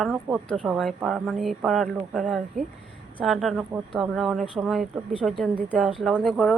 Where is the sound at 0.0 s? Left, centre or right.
Centre.